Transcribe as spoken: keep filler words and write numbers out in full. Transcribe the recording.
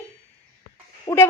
উঠে।